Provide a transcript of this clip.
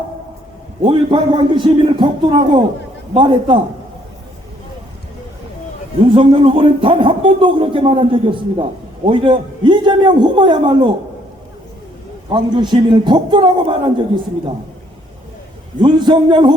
5.18 광주 시민을 폭도라고 말했다. 윤석열 후보는 단 한 번도 그렇게 말한 적이 없습니다. 오히려 이재명 후보야말로 광주 시민을 폭도라고 말한 적이 있습니다. 윤석열